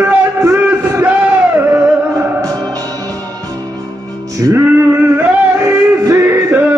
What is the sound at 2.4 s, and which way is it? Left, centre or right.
Music, right.